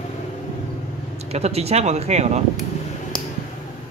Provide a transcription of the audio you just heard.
Kéo thật chính xác vào cái khe của nó.